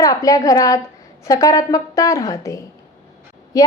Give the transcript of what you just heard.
आपल्या घरात सकारात्मकता राहते.